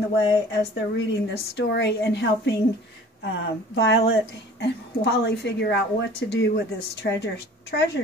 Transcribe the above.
The way as they're reading the story and helping Violet and Wally figure out what to do with this treasure.